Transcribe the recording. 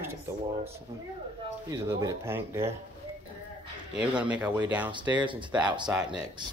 Up the walls. Use a little bit of paint there. Yeah, we're gonna make our way downstairs into the outside next.